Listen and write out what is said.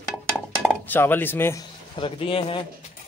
चावल इसमें रख दिए हैं।